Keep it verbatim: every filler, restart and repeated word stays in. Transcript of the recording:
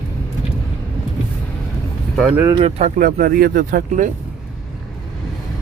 Toilet থাকলে আপনার ইয়েতে থাকলে।